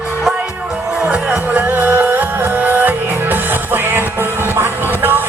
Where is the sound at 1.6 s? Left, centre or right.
Right.